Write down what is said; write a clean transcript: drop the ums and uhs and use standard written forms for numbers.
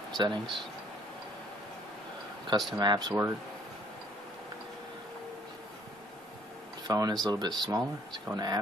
Settings. Custom apps work. Phone is a little bit smaller. Let's go into